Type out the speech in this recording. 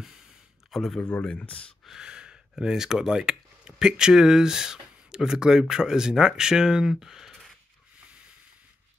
Oliver Rollins. And then it's got like pictures of the Globetrotters in action.